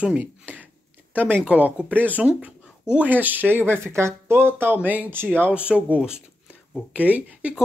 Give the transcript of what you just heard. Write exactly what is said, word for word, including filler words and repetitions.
Também coloco o presunto. O recheio vai ficar totalmente ao seu gosto, ok? E